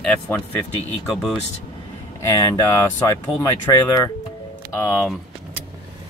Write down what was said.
F-150 EcoBoost. And so I pulled my trailer.